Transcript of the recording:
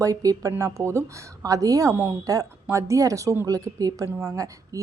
பே பண்ணால் போதும். அதே அமௌண்ட்டை மத்திய அரசும் உங்களுக்கு பே பண்ணுவாங்க.